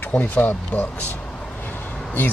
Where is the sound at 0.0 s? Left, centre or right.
Left.